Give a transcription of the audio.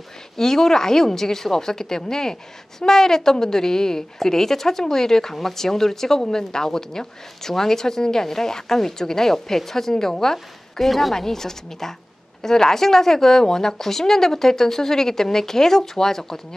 이거를 아예 움직일 수가 없었기 때문에 스마일 했던 분들이 그 레이저 처진 부위를 각막 지형도를 찍어보면 나오거든요. 중앙에 처지는 게 아니라 약간 위쪽이나 옆에 처지는 경우가 꽤나 많이 있었습니다. 그래서 라식 라섹은 워낙 90년대부터 했던 수술이기 때문에 계속 좋아졌거든요.